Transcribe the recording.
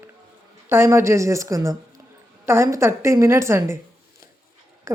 Time adjust చేసుకుందాం. Time 30 minutes అండి.